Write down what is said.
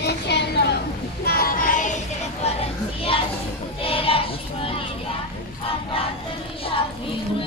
Cel rău. Că ta este împărăția și puterea și mărirea a Tatălui și a Fiului.